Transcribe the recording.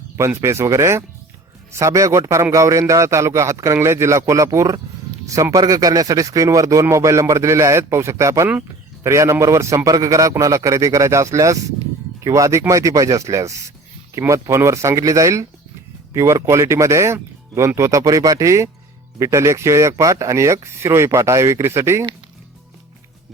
पंचपेस वगैरे. साबिया goat farm, गाव रेंदाळ, तालुका हातकणंगले, जिल्हा कोल्हापूर. संपर्क करण्यासाठी स्क्रीनवर दोन मोबाईल नंबर दिलेले आहेत, पाहू शकता आपण. तर या नंबरवर संपर्क करा कुणाला खरेदी करायचा असल्यास किंवा अधिक माहिती पाहिजे असल्यास. किंमत फोनवर सांगितली जाईल. प्युअर क्वालिटीमध्ये दोन तोतापुरी पाठी, बिटल एक, शेळी एक पाट आणि एक सिरोही पाट आहे विक्रीसाठी.